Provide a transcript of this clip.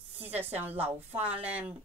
事實上樓花呢。